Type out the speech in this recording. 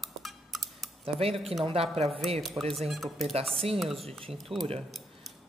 Tá vendo que não dá pra ver, por exemplo, pedacinhos de tintura?